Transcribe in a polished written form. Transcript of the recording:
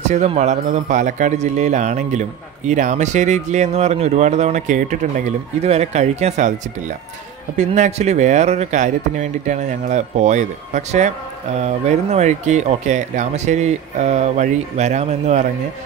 ജനിച്ചതും വളർന്നതും പാലക്കാട് ജില്ലയിലാണെങ്കിലും ഈ രാമശ്ശേരി ഇഡ്ഡലി എന്ന് പറഞ്ഞ് ഒരുപാട് തവണ കേട്ടിട്ടുണ്ടെങ്കിലും ഇതുവരെ കഴിക്കാൻ സാധിച്ചിട്ടില്ല. അപ്പോൾ ഇന്ന് ആക്ച്വലി വേറൊരു കാര്യത്തിന് വേണ്ടിയിട്ടാണ് ഞങ്ങൾ പോയത്. പക്ഷേ വരുന്ന വഴിക്ക് ഓക്കെ രാമശ്ശേരി വഴി വരാമെന്ന് പറഞ്ഞ്.